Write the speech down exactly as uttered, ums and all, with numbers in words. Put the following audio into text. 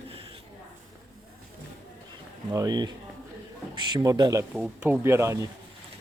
No i psi modele pół, poubierani.